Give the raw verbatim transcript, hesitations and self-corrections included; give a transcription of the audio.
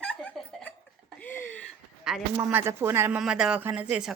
अरे मम्माचा फोन आला, मम्मा दवाखान्यात आहे.